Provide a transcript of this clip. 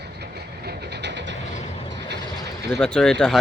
দেখতে পাচ্ছ এটা।